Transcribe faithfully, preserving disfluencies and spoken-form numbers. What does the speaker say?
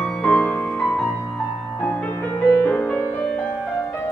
(no speech)